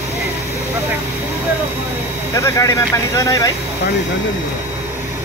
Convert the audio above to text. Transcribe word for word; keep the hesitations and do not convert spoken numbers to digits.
त्यो त गाडीमा पानी छैन है भाइ? पानी छैन नि।